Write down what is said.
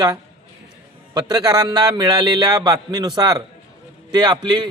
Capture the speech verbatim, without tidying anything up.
का? पत्रकारांना मिळालेल्या बातमीनुसार ते आपली.